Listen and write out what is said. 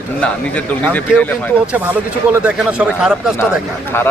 না, নিজের দোল নিজে পিটাইলে হয় কেউ কিন্তু না। হচ্ছে ভালো কিছু করলে দেখে না, সবাই খারাপ কাজটা দেখে। খারাপ।